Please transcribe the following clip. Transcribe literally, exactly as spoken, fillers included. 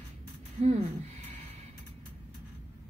Hmm.